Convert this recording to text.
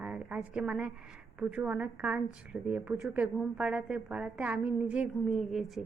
আর আজকে মানে পুচু অনেক কাঁদছিল, দিয়ে পুচুকে ঘুম পাড়াতে পাড়াতে আমি নিজেই ঘুমিয়ে গিয়েছি।